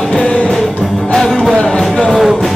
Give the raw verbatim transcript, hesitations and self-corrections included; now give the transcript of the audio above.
Everywhere I go.